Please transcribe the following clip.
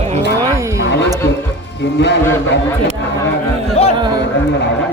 โอ้ย หมายเลข7ทีมนี้เริ่มบอล เสียดาย มันมีหลาย